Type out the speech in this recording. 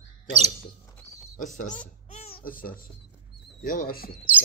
تعال هسه هسه هسه هسه هسه، يلا هسه.